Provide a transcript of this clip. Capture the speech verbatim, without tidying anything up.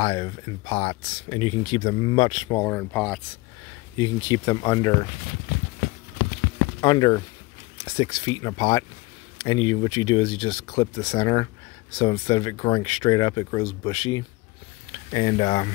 In pots, and you can keep them much smaller in pots. You can keep them under, under six feet in a pot, and you what you do is you just clip the center, so instead of it growing straight up, it grows bushy. And, um,